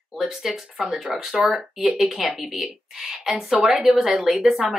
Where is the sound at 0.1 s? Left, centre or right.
Centre.